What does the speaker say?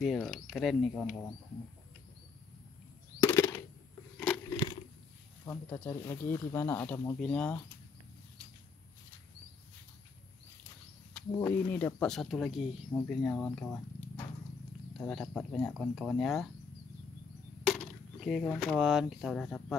Mobil keren nih kawan-kawan. Kawan, kita cari lagi di mana ada mobilnya. Oh, ini dapat satu lagi mobilnya kawan-kawan. Kita udah dapat banyak kawan-kawan ya. Oke kawan-kawan, kita udah dapat.